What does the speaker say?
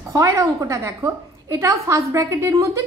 খয়ের অঙ্কটা দেখো, এটাও ফার্স্ট ব্র্যাকেটের মধ্যে।